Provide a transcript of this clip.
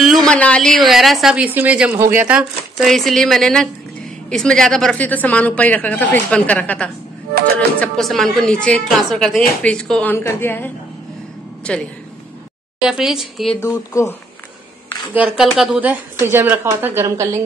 कुल्लू मनाली वगैरह सब इसी में जम हो गया था, तो इसलिए मैंने ना इसमें ज़्यादा बर्फ थी तो सामान ऊपर ही रख रखा था, फ्रिज बंद कर रखा था। चलो इन सबको सामान को नीचे ट्रांसफर कर देंगे। फ्रिज को ऑन कर दिया है। चलिए फ्रिज, ये दूध को कल का दूध है, फ्रीजर में रखा हुआ था, गर्म कर लेंगे।